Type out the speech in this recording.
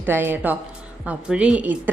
ഇഷ്ടമായി കേട്ടോ. അപ്പോഴേ ഇത്ര.